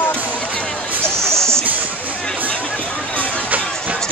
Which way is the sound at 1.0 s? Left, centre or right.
Centre.